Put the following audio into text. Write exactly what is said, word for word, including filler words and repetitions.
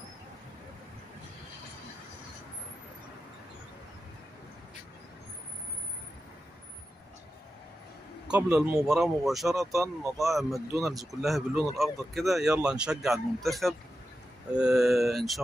قبل المباراة مباشرة مطاعم ماكدونالدز كلها باللون الأخضر كده. يلا نشجع المنتخب آه إن شاء.